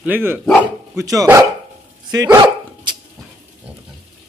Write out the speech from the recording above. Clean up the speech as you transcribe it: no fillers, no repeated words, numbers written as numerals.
లేగు, కూర్చో, సిట్.